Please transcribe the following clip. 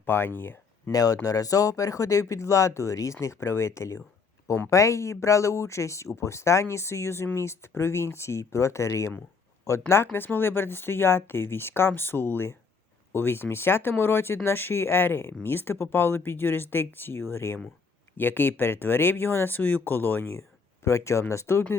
Кампанія. Неодноразово переходив під владу різних правителів. Помпеї брали участь у повстанні союзу міст провінцій проти Риму. Однак не змогли протистояти військам Сулли. У 80 році до нашої ери місто попало під юрисдикцію Риму, який перетворив його на свою колонію. Протягом наступних